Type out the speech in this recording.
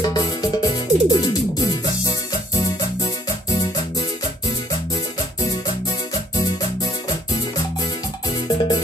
(no speech)